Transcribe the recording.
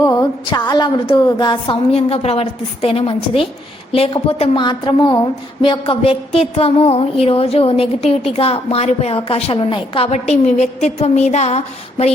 చాలా మృదువుగా సౌమ్యంగా ప్రవర్తిస్తేనే మంచిది. లేకపోతే మాత్రము మీ యొక్క వ్యక్తిత్వము ఈరోజు నెగిటివిటీగా మారిపోయే అవకాశాలు ఉన్నాయి. కాబట్టి మీ వ్యక్తిత్వం మీద మరి.